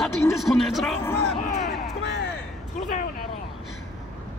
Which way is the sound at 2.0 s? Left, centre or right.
Left.